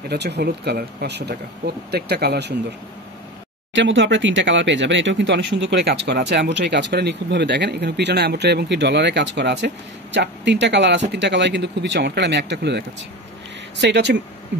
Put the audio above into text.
এটা হচ্ছে হলুদ কালার, 500 টাকা। প্রত্যেকটা কালার সুন্দর। এটার মধ্যে আপনারা তিনটা কালার পেয়ে যাবেন। এটাও কিন্তু অনেক সুন্দর করে কাজ করা আছে, এমব্রয়ডারি কাজ করা নিখুঁতভাবে দেখেন। এখানে পিছনে এমব্রয়ডারি এবং কি ডলারে কাজ করা আছে। তিনটা কালার আছে, তিনটা কালার কিন্তু খুবই চমৎকার। আমি একটা খুলে দেখাচ্ছি। সো এটা হচ্ছে